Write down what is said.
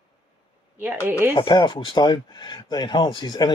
Yeah, it is. A powerful stone that enhances